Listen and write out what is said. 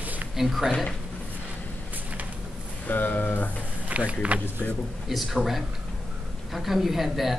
And credit? Factory wages payable. Is correct. How come you had that?